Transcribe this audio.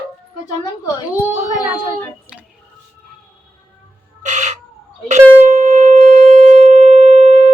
কই চন্দন কই? ওখানে আছে।